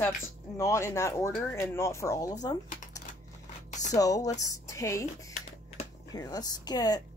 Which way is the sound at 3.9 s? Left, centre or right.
Centre.